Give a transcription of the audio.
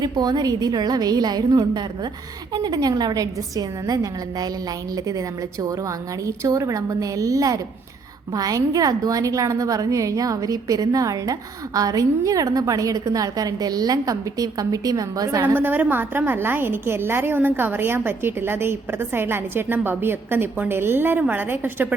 പോകുന്ന രീതിയിലുള്ള വെയിലായിരുന്നു ഉണ്ടായിരുന്നത്. എന്നിട്ട് ഞങ്ങൾ അവിടെ അഡ്ജസ്റ്റ് ചെയ്യുന്നത് ഞങ്ങൾ എന്തായാലും ലൈനിലെത്തി നമ്മൾ ചോറ് വാങ്ങുകയാണ്. ഈ ചോറ് വിളമ്പുന്ന എല്ലാവരും ഭയങ്കര അധ്വാനികളാണെന്ന് പറഞ്ഞു കഴിഞ്ഞാൽ അവർ ഈ പെരുന്നാളിന് അറിഞ്ഞു കിടന്ന് പണിയെടുക്കുന്ന ആൾക്കാരുണ്ട്. എല്ലാം കമ്മിറ്റി മെമ്പേഴ്സ്. വിളമ്പുന്നവർ മാത്രമല്ല, എനിക്ക് എല്ലാവരെയും ഒന്നും കവർ ചെയ്യാൻ പറ്റിയിട്ടില്ല. അതേ ഇപ്പുറത്തെ സൈഡിൽ അനുചേട്ടനും ബബിയൊക്കെ നിൽപ്പുണ്ട്. എല്ലാവരും വളരെ കഷ്ടപ്പെടുന്ന.